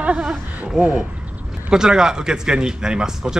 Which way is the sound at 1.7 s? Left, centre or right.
Centre.